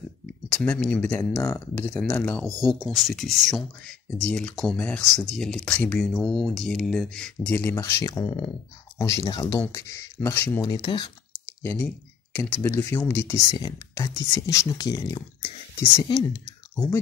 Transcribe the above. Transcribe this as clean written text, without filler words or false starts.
تما منين بدات عندنا la reconstitution ديال ال commerce، ديال les tribunaux، ديال les marchés en général. Donc marché monétaire يعني كنتبادلوا فيهم des TCN. هاد TCN شنو كيعنيو؟ TCN هما.